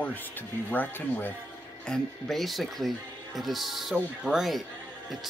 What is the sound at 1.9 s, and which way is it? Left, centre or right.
Speech, centre.